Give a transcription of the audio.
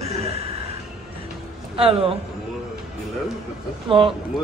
Alors. Bon.